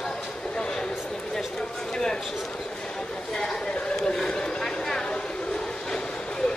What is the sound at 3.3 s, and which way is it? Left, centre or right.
Chatter, centre.